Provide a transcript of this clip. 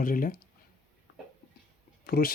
ನೋಡ್ರಿ ಇಲ್ಲಿ ಪುರುಷ.